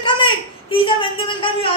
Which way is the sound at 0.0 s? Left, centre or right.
Centre.